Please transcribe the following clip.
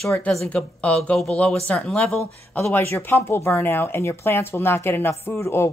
Sure it doesn't go below a certain level. Otherwise, your pump will burn out and your plants will not get enough food or